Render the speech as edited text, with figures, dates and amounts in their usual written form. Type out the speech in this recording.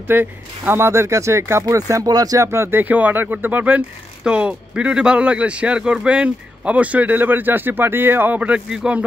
আমাদের কাছে কাপড়ের স্যাম্পল আছে, আপনারা দেখেও অর্ডার করতে পারবেন। তো ভিডিওটি ভালো লাগলে শেয়ার করবেন, অবশ্যই ডেলিভারি চার্জটি পাঠিয়ে অর্ডারটি কম।